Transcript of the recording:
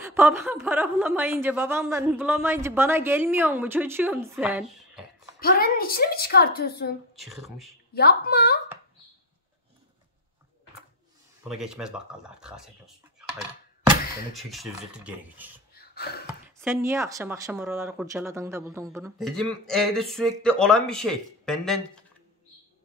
Babam para bulamayınca, babamdan bulamayınca bana gelmiyor mu çocuğum sen? Evet. Paranın içini mi çıkartıyorsun? Çıkıkmış. Yapma. Buna geçmez bakkalda artık, ha senin olsun. Haydi. Benim çekişle düzeltir geri geçir. Sen niye akşam akşam oraları kurcaladın da buldun bunu? Dedim evde sürekli olan bir şey. Benden.